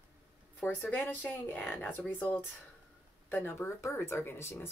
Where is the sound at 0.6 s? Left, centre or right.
Left.